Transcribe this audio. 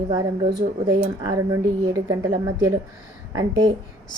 శనివారం రోజు ఉదయం 6 నుండి 7 గంటల మధ్యలో, అంటే.